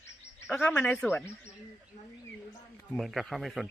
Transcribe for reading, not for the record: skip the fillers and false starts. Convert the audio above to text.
ก็เข้ามาในสวน เหมือนกับเขาไม่สน